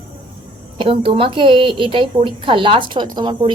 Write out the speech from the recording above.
এবং তোমাকে এটাই পরীক্ষা, লাস্ট হয়তো তোমার।